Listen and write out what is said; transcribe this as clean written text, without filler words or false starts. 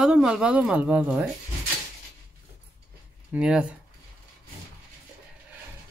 Malvado, malvado, malvado, ¿eh? Mirad.